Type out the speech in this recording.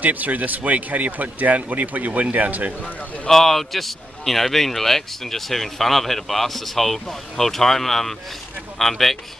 Step through this week, how do you put down? What do you put your win down to? Oh, just being relaxed and just having fun. I've had a blast this whole time. I'm back.